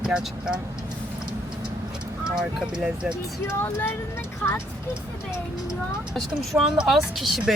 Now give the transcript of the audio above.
Gerçekten harika bir lezzet. Videolarını kaç kişi beğeniyor? Aşkım, şu anda az kişi.